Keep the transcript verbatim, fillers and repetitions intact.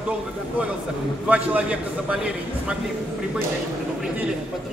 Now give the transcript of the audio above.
Долго готовился, два человека заболели, не смогли прибыть, они предупредили.